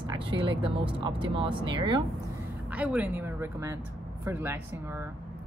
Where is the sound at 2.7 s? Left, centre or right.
Centre.